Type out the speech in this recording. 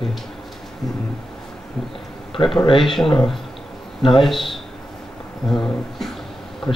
The preparation of nice.